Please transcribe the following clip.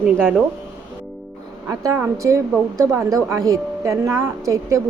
निघालो. आता आमचे बौद्ध बांधव आहेत, त्यांना चैत्यभूमी.